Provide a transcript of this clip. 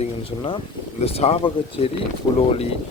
சொன்னால் இந்த சாவகச்சேரி, புலோலி,